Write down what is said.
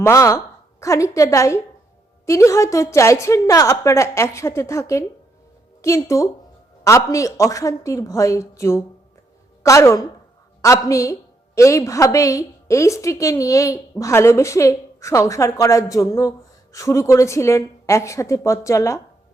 মা খানিকটা দায়ী, তিনি হয়তো চাইছেন না আপনারা একসাথে থাকেন, কিন্তু আপনি অশান্তির ভয়ে চুপ, কারণ আপনি এইভাবেই এই স্ত্রীকে নিয়েই ভালোবেসে সংসার করার জন্য শুরু করেছিলেন একসাথে পথ চলা।